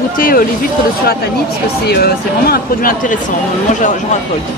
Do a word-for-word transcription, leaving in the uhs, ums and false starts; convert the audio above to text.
Goûter les huîtres de Surat Thani parce que c'est euh, vraiment un produit intéressant. Moi, j'en raffole.